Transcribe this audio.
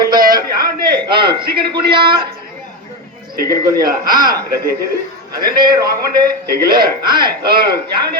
ఏమండి? Chicken కునియా. Chicken కొనియా? ఆ. ఏంటిది? అదండి రోగం అండి. తెగిలే. ఏమండి?